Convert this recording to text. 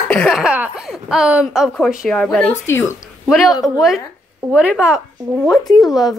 Of course you are, buddy. What else do you What else? What do you love,